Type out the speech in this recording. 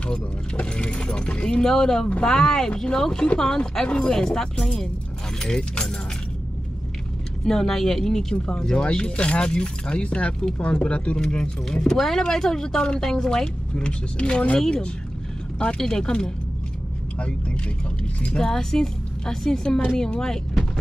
Hold on. Let me make sure I'm eight. You know the vibes. You know coupons everywhere. Stop playing. I'm 8 or not? No, not yet. You need coupons. Yo, I used to have coupons, but I threw them drinks away. Well, ain't nobody told you to throw them things away. Threw them shits in the garbage. You don't need them. Oh, I think they coming. How you think they come? You see that? Yeah, I seen somebody in white.